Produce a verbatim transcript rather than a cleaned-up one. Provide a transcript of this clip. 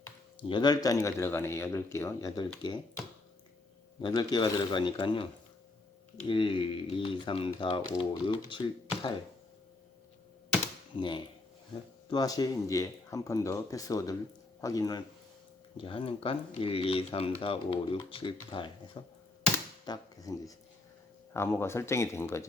여덟 단위가 들어가네요. 여덟 개요. 여덟 개. 여덟 개가 들어가니까요. 일, 이, 삼, 사, 오, 육, 칠, 팔. 네. 또 다시 이제 한 번 더 패스워드를 확인을 이제 하니까 일, 이, 삼, 사, 오, 육, 칠, 팔 해서 딱 해서 이제 암호가 설정이 된 거죠.